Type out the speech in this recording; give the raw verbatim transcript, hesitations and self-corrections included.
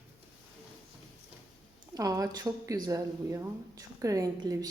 Aa, çok güzel bu ya. Çok renkli bir